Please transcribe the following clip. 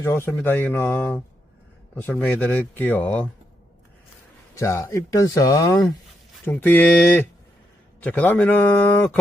좋습니다. 이거는 또 설명해 드릴게요. 자, 입변성 중투에. 자, 그 다음에는.